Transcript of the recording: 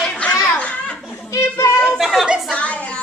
It bounced. It bounced.